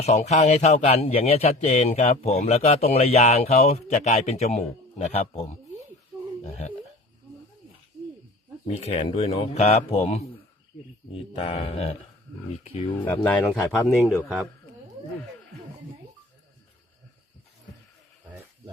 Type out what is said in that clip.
สองข้างให้เท่ากัน อย่างเงี้ยชัดเจนครับ ผมแล้วก็ตรงระยางเขาจะกลายเป็นจมูกนะครับ ผม นะฮะ มีแขนด้วยเนาะ ครับผม มีตา มีคิ้ว ครับนายลองถ่ายภาพนิ่งดูครับ